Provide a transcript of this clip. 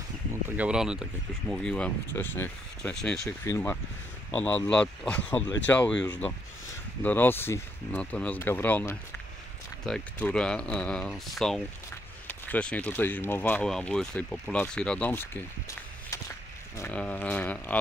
No te gawrony, tak jak już mówiłem wcześniej, w wcześniejszych filmach, one odleciały już do Rosji, natomiast gawrony, te, które są wcześniej tutaj zimowały, a były z tej populacji radomskiej,